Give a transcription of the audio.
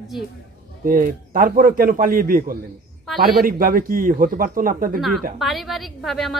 জি। তারপরেও কেন পালিয়ে বিয়ে করলেন? পারিবারিকভাবে কি হতে পারতো না আপনাদের বিয়েটা? পারিবারিকভাবে।